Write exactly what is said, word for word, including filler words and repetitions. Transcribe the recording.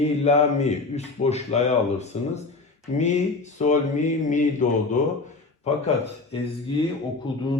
La, mi. Üst boş la'yı alırsınız. Mi, sol, mi, mi, do, do. Fakat ezgiyi okuduğunuz